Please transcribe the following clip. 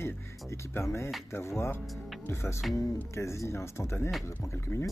Et qui permet d'avoir de façon quasi instantanée, ça prend quelques minutes,